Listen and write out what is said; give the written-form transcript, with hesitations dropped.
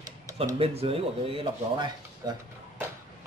Phần bên dưới của cái lọc gió này đây.